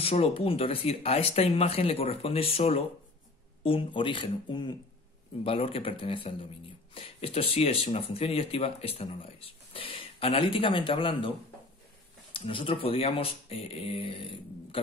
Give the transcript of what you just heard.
Solo punto, es decir, a esta imagen le corresponde solo un origen, un valor que pertenece al dominio. Esto sí es una función inyectiva, esta no la es. Analíticamente hablando, nosotros podríamos